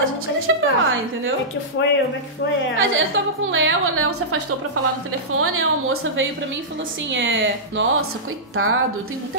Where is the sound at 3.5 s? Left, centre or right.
Right.